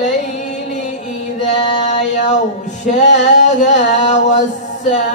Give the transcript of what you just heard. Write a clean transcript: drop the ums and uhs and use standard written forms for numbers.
الليل إذا يغشاها.